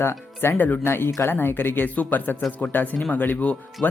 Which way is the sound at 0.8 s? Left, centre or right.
Left.